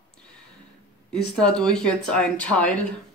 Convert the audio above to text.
Ist dadurch jetzt ein Teil